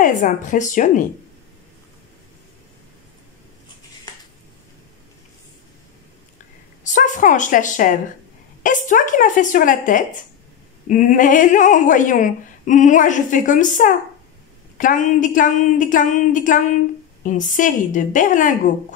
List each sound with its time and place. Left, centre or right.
0.0 s speech: left
6.8 s a woman's voice: left